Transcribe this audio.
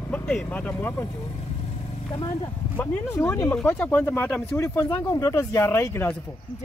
Madamu wako ndio huyu. Kamanda, Sioni, ngoja kwanza madam, si ulifunzanga mtoto CRI class 4?